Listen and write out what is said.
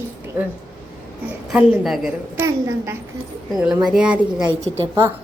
തല്ലുണ്ടാക്കരുത്. തല്ലുണ്ടാക്കരുത്. നിങ്ങൾ മര്യാദയ്ക്ക് കഴിച്ചിട്ടപ്പോ.